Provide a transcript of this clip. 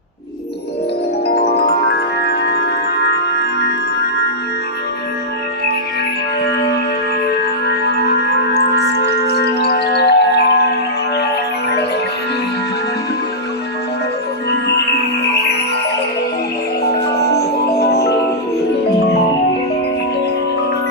(no speech)